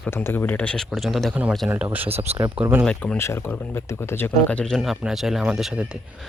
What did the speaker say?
প্রথম থেকে ভিডিওটা শেষ পর্যন্ত দেখুন। আমার চ্যানেলটা অবশ্যই সাবস্ক্রাইব করবেন, like, comment, share করবেন। ব্যক্তিগত যে কোনো কাজের জন্য আপনারা চাইলে আমাদের সাথে।